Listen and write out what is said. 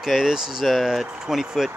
Okay, this is a 20-foot